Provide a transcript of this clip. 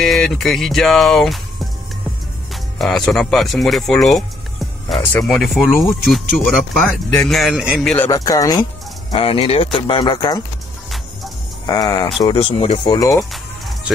Ke hijau. So nampak semua dia follow. Semua dia follow, cucuk rapat dengan ambient light belakang ni. Ni dia turbine belakang. So dia semua dia follow. So